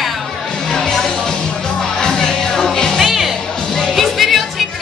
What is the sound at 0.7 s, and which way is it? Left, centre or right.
Music, centre.